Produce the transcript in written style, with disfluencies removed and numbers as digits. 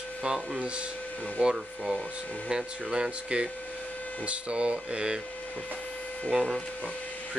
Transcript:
Fountains and waterfalls. Enhance your landscape. Install a